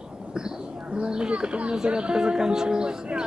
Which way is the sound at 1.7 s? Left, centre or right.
Right.